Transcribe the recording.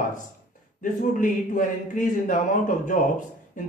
This would lead to an increase in the amount of jobs in